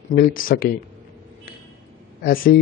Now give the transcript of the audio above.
मिल सके। ऐसी।